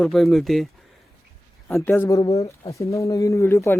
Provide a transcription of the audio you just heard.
भरपाई मिळते. आणि त्याचबरोबर असे नवनवीन व्हिडिओ पाहण्या.